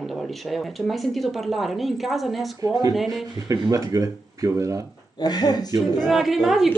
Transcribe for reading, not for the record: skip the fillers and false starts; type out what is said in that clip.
Andavo al liceo, cioè mai sentito parlare né in casa né a scuola né. Il problema climatico è pioverà. Cioè, il problema climatico.